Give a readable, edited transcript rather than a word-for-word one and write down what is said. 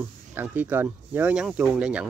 Đăng ký kênh, nhớ nhấn chuông để nhận.